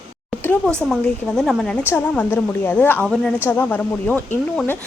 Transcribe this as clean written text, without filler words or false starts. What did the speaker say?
உத்தரகோசமங்கைக்கு வந்து நம்ம நினச்சாலாம் வந்துட முடியாது, அவர் நினச்சாதான் வர முடியும். இன்னொன்று,